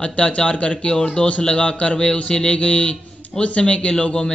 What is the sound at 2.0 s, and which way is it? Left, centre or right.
Speech, left.